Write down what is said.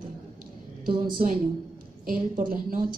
Tuvo un sueño. Él por las noches.